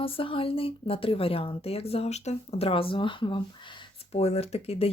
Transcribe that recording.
Загальний на три варіанти, як завжди. Одразу вам спойлер такий даю.